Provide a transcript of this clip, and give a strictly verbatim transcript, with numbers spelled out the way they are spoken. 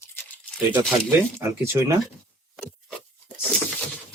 তো এটা থাকবে, আর কিছুই না।